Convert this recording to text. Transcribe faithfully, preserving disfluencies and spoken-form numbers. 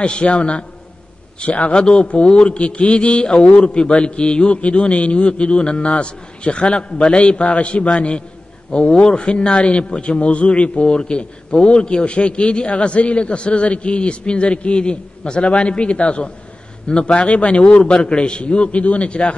اشیاونه چې هغه دو په اور کې کیدی او اور په بل کې، یوقدون ان یوقدون الناس، چې خلق بلای په هغه شی باندې او اور فی النار، یعنی چې موضوعي په اور کې، په اور کې یو شی کیدی، هغه سری لکه سره زر کیدی، سپین زر کیدی، مسله باندې پی کې تاسو، نو په هغې باندې اور بر کړی شي. یوقدون چې.